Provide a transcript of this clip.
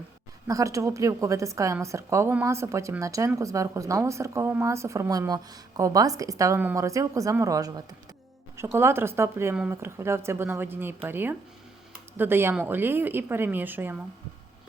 На харчову плівку витискаємо сиркову масу, потім начинку, зверху знову сиркову масу, формуємо ковбаски і ставимо в морозилку заморожувати. Шоколад розтоплюємо в мікрохвильовці або на водяній парі, додаємо олію і перемішуємо.